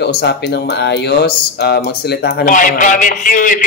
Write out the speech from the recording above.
Kausapin ng maayos, magsalita ka ng I pangalan. Promise you, if